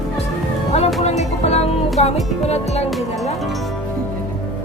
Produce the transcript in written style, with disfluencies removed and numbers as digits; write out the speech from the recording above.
Alam ko lang, hindi ko palang gamit, hindi ko na lang dinala.